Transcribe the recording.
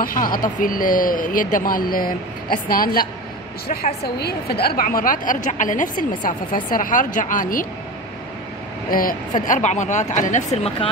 اطفي اليد مال أسنان، لا، إيش راح أسوي؟ فد 4 مرات ارجع على نفس المسافة. فهسه راح ارجع اني فد 4 مرات على نفس المكان.